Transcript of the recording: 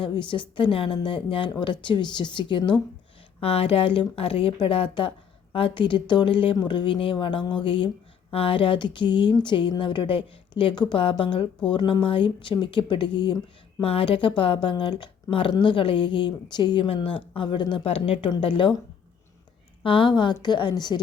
വിശ്വസ്തനാണെന്ന് ഞാൻ ഉറച്ചു വിശ്വസിക്കുന്നു. ആരാലും അറിയപ്പെടാത്ത ആ തിരുത്തോളിലെ മുറിവിനെ വണങ്ങുകയും ആരാധിക്കുകയും ചെയ്യുന്നവരുടെ ലഘുപാപങ്ങൾ പൂർണ്ണമായും ക്ഷമിക്കപ്പെടുകയും മാരകപാപങ്ങൾ മറന്നുകളയുകയും ചെയ്യുമെന്ന് അവിടുന്ന് പറഞ്ഞിട്ടുണ്ടല്ലോ. ആ വാക്ക് അനുസരിച്ച്.